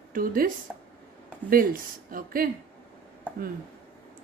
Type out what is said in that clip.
To this bills. Okay.